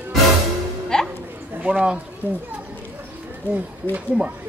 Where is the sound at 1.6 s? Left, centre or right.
Centre.